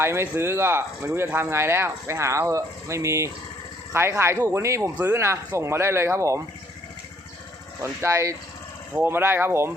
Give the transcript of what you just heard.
รไม่ซื้อก็ไม่รู้จะทำไงแล้ว ไปหาเถอะไม่มี ขายถูกกว่านี้ผมซื้อนะ ส่งมาได้เลยครับผม สนใจโทรมาได้ครับผม